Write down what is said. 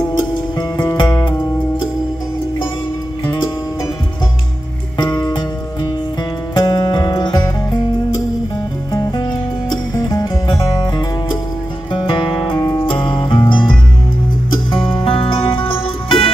(no speech)